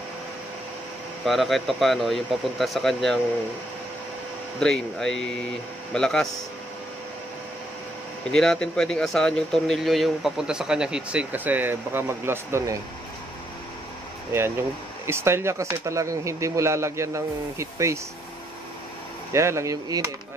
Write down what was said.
Para kahit papaano, yung papunta sa kanyang drain ay malakas. Hindi natin pwedeng asahan yung tornilyo yung papunta sa kanyang heatsink kasi baka mag-lost doon eh. Ayan, yung style niya kasi talagang hindi mo lalagyan ng heat paste. Kaya lang yung init.